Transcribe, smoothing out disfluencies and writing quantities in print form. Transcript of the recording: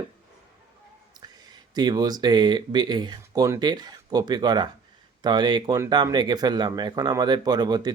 ত্রিভুজ কোণটির কপি করা। তাহলে এই কোণটা আমরা এঁকে ফেললাম। এখন আমাদের পরবর্তী।